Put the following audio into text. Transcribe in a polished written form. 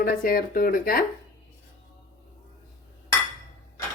കൂടെ ചേർത്ത് കൊടുക്കാം.